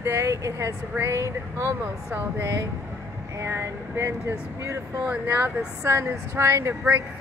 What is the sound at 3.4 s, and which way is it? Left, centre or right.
Speech, right.